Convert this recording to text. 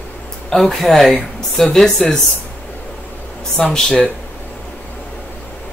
Okay, so this is some shit.